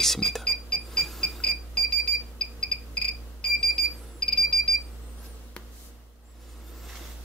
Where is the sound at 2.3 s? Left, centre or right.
Centre.